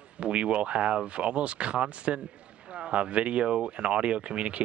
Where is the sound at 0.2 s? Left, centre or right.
Right.